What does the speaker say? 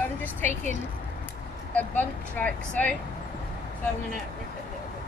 I'm just taking a bunch like so. So I'm going to rip it a little bit.